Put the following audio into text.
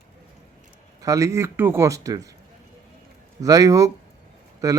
খালি একটু কষ্টের। যাই হোক। তাহলে।